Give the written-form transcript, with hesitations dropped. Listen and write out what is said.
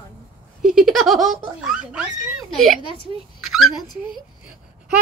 Yo. Wait, give that to me. No, give that to me. Give that to me.